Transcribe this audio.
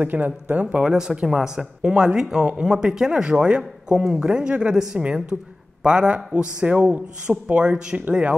Aqui na tampa, olha só que massa. Uma pequena joia como um grande agradecimento para o seu suporte leal.